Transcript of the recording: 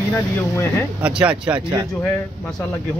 लिए हुए हैं। अच्छा। ये जो है माशाअल्लाह गेहूं।